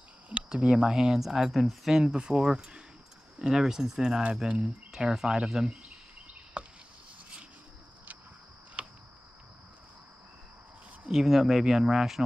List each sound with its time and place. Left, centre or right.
0.3 s speech: right
1.2 s speech: centre
6.6 s chop: right
8.8 s a sound: right
11.1 s speech: centre